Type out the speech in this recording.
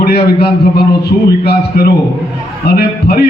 વાઘોડિયા વિધાનસભાનો શું વિકાસ કર્યો અને ફરી.